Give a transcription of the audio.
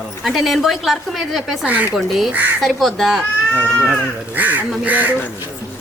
అంటే నేను పోయి క్లర్క్ మీద చెప్పేశాను అనుకోండి, సరిపోద్దా? అమ్మ, మీరెవరు?